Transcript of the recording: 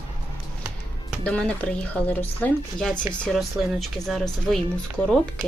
До мене приїхали рослинки. Я ці всі рослиночки зараз вийму з коробки.